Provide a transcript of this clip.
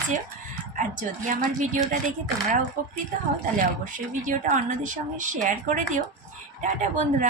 যেও। আর যদি আমার ভিডিওটা দেখে তোমরা উপকৃত হও, তাহলে অবশ্যই ভিডিওটা অন্যদের সঙ্গে শেয়ার করে দিও। টাটা বন্ধুরা।